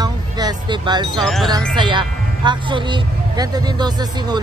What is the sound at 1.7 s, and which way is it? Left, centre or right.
Speech, centre.